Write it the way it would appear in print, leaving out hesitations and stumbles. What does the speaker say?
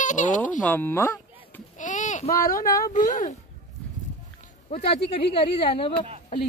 ओ मामा। मारो ना अब। वो चाची इकट्ठी करी जाना वो।